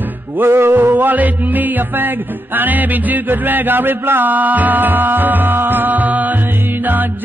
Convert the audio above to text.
Whoa, I lit me a fag and having took a drag, I replied, I